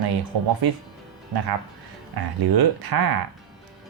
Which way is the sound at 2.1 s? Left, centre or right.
Right.